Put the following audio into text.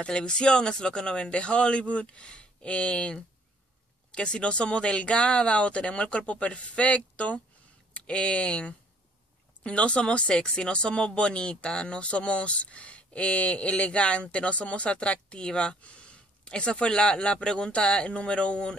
Televisión, eso es lo que nos vende Hollywood. Que si no somos delgadas o tenemos el cuerpo perfecto, no somos sexy, no somos bonitas, no somos elegantes, no somos atractivas. Esa fue la pregunta número uno.